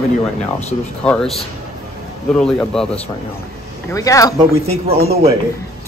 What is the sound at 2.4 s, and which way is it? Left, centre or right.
Speech, centre.